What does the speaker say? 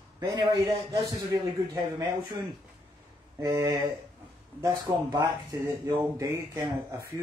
But anyway, this is a really good heavy metal tune. That's gone back to the old day, kind of a few.